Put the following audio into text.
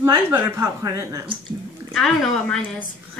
Mine's butter popcorn, isn't it? I don't know what mine is.